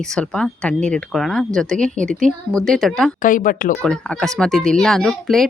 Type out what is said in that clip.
ಸ್ವಲ್ಪ ತಣ್ಣೀರು ಇಟ್ಕೊಳ್ಳೋಣ. ಜೊತೆಗೆ ಈ ರೀತಿ ಮುದ್ದೆ ತಟ್ಟ ಕೈ ಬಟ್ಲು. ಅಕಸ್ಮಾತ್ ಇದಿಲ್ಲ ಅಂದರೂ ಪ್ಲೇಟ್.